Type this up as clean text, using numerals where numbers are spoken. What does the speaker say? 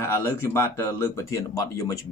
ឥឡូវខ្ញុំបាទលើកប្រធានបទយកមក។